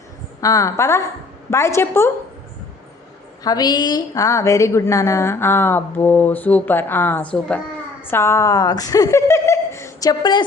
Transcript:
పద, బాయ్ చెప్పు హవి. Very good నాన్న. అబ్బో super, super. Socks చెప్పులే.